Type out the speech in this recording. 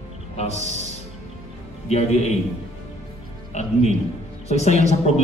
As DRDA, admin. So isa yan sa problema.